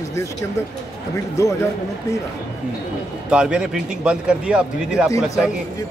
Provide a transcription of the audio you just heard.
इस देश के अंदर कभी भी 2000 का नोट नहीं रहा। तो आरबीआई ने प्रिंटिंग बंद कर दिया, अब धीरे धीरे आपको लगता है कि।